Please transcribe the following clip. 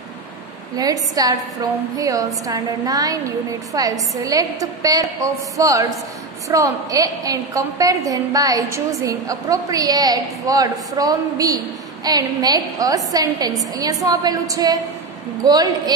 Let's start from here. Standard 9, Unit 5. Select the pair of words from A and compare them by choosing appropriate word from B and make a sentence. અહીંયા શું આપેલું છે? Gold.